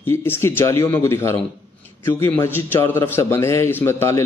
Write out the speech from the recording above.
ये इसकी जालियों में को दिखा रहा हूँ क्योंकि मस्जिद चारों तरफ से बंद है, इसमें ताले।